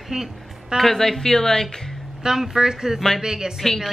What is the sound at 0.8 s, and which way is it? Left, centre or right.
Speech, centre.